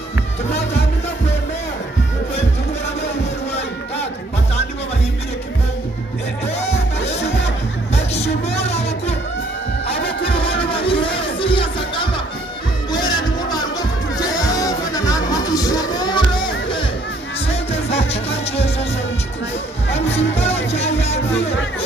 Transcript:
Timwatandika kwemera. Taata. Batandi babahimbire kibomu. Bakisumura abakuru banu bakirole. Serious agamba Bwera nibo baruga kututeera. Bakisumure. Sente za kika kyezo z'omu kikumi. Omusirikale akyayambire.